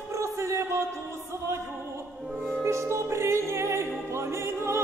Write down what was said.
Про слепоту свою, и что при ней упоминать.